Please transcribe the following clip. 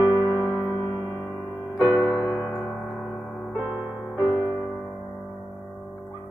(no speech)